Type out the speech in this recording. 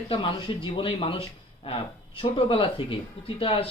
একটা মানুষের জীবনেই মানুষ ছোটবেলা থেকে প্রতিটা।